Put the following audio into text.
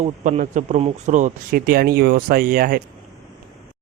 उत्पन्नाचे प्रमुख स्रोत शेती आणि व्यवसाय हे आहेत.